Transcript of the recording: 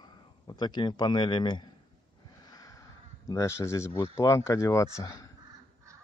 Вот такими панелями. Дальше здесь будет планка одеваться.